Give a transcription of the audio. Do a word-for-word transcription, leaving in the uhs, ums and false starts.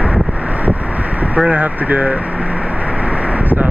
We're gonna have to get